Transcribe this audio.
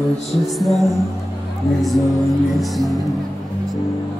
Больше страх, jak złamanie.